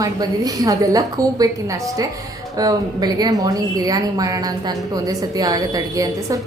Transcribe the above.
ಮಾಡಿ ಬಂದಿದ್ದೀನಿ, ಅದೆಲ್ಲ ಕೂಗ್ಬೇಕಿನ್ನು ಅಷ್ಟೇ. ಬೆಳಗ್ಗೆ ಮಾರ್ನಿಂಗ್ ಬಿರಿಯಾನಿ ಮಾಡೋಣ ಅಂತ ಅಂದ್ಬಿಟ್ಟು ಒಂದೇ ಸತಿ ಆಗುತ್ತೆ ಅಡುಗೆ ಅಂತ ಸ್ವಲ್ಪ.